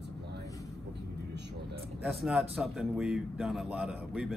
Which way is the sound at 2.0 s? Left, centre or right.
Centre.